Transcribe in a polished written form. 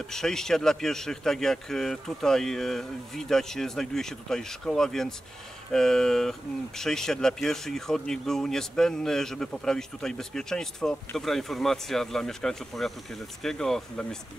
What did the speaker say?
Przejścia dla pieszych, tak jak tutaj widać, znajduje się tutaj szkoła, więc przejścia dla pieszych i chodnik był niezbędny, żeby poprawić tutaj bezpieczeństwo. Dobra informacja dla mieszkańców powiatu kieleckiego, dla